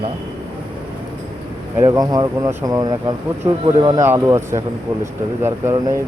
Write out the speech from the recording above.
না, এরকম হওয়ার কোনো সম্ভাবনা, কারণ প্রচুর পরিমাণে আলু আছে এখন কোল্ড স্টোরে, যার কারণেই।